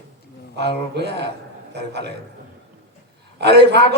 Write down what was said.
পাগল কইয়া তারে ফালাই। আরে পাগল।